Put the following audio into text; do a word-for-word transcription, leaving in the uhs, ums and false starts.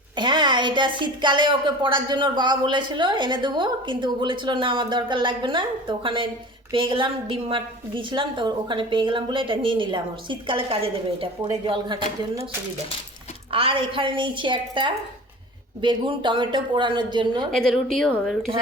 হ্যাঁ, এটা শীতকালে ওকে পড়ার জন্য ওর বাবা বলেছিল এনে দেবো, কিন্তু ও বলেছিল না আমার দরকার লাগবে না। তো ওখানে পেয়ে গেলাম, ডিম মাঠ গিয়েছিলাম তো ওখানে পেয়ে গেলাম বলে এটা নিয়ে নিলাম। ওর শীতকালে কাজে দেবে, এটা পরে জল ঘাঁটার জন্য সুবিধা। আর এখানে নিয়েছি একটা বেগুন টমেটো পোড়ানোর জন্য। এতে রুটিও হবে, রুটি।